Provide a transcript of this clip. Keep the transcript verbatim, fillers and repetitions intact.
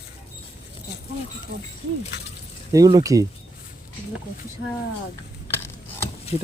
দেখো কি করছি। এগুলো কি? এগুলো কচু শাক।